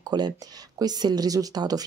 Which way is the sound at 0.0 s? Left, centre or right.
Right.